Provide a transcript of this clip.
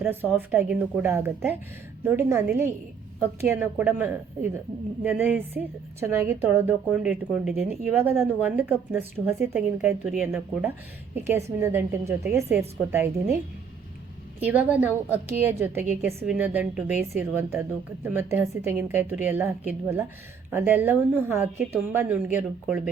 ಸಾಫ್ಟಾಗಿಯೂ ಕೂಡ ಆಗುತ್ತೆ. ನೋಡಿ, ನಾನಿಲ್ಲಿ ಅಕ್ಕಿಯನ್ನು ಕೂಡ ಇದು ನೆನೆಸಿ ಚೆನ್ನಾಗಿ ತೊಳೆದುಕೊಂಡು ಇಟ್ಕೊಂಡಿದ್ದೀನಿ. ಇವಾಗ ನಾನು 1 ಕಪ್ನಷ್ಟು ಹಸಿ ತೆಂಗಿನಕಾಯಿ ತುರಿಯನ್ನು ಕೂಡ ಈ ಕೆಸುವಿನ ದಂಟಿನ ಜೊತೆಗೆ ಸೇರಿಸ್ಕೊತಾ ಇದ್ದೀನಿ. ಇವಾಗ ನಾವು ಅಕ್ಕಿಯ ಜೊತೆಗೆ ಕೆಸುವಿನ ದಂಟು ಬೇಯಿಸಿರುವಂಥದ್ದು ಮತ್ತು ಹಸಿ ತೆಂಗಿನಕಾಯಿ ತುರಿ ಎಲ್ಲ ಹಾಕಿದ್ವಲ್ಲ, ಅದೆಲ್ಲವನ್ನು ಹಾಕಿ ತುಂಬ ನುಣ್ಣಗೆ ರುಬ್ಕೊಳ್ಬೇಕು.